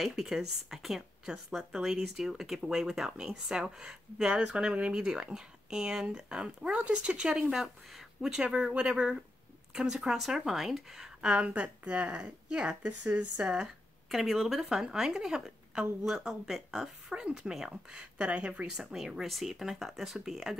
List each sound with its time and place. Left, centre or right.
0.0 s speech: centre
7.2 s speech: centre
8.5 s speech: right
9.8 s speech: centre
11.3 s speech: right
14.1 s speech: centre
18.1 s speech: right
18.7 s speech: centre